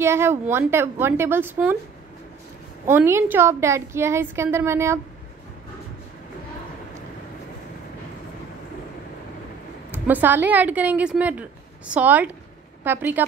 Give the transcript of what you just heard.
किया है 1 tablespoon. Onion chopped add किया है इसके अंदर मैंने। अब मसाले ऐड करेंगे इसमें सॉल्ट, पेपरिका।